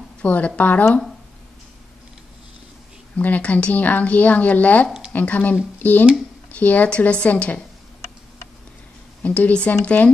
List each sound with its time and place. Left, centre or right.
0.2 s speech: left
3.2 s speech: left
9.2 s speech: left